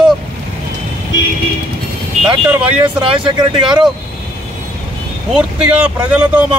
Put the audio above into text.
Doctor YS Rajasekhara Reddy గారు పూర్తిగా ప్రజలతో.